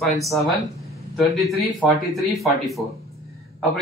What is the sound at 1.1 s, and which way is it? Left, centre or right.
Speech, centre.